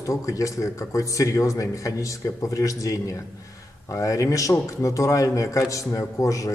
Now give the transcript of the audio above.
Только если какое-то серьезное механическое повреждение. Ремешок натуральная качественная кожа.